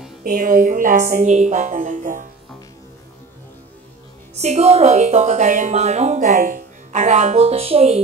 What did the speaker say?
Pero yung lasa niya iba talaga. Siguro ito kagaya mga malunggay. Arabo to siya eh.